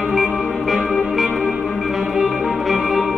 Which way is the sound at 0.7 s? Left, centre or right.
Centre.